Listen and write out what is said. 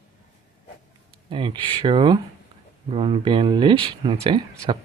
100 গুণ 42 নিচে 56।